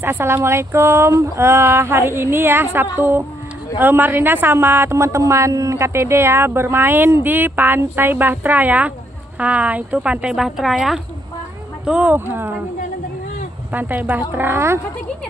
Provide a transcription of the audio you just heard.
Assalamualaikum. Hari ini ya Sabtu, Marlina sama teman-teman KTD ya bermain di Pantai Bahtera ya. Nah, itu Pantai Bahtera ya. Tuh, Pantai Bahtera.